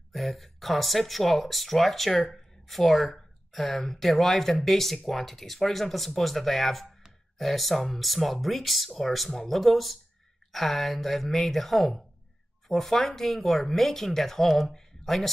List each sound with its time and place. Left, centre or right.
0.1 s speech: centre